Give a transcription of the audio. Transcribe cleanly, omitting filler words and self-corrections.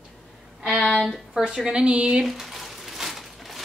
And first you're gonna need